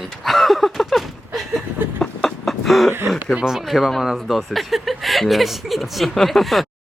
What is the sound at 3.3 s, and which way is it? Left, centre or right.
Speech, centre.